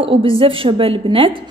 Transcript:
وبزاف شابه البنات.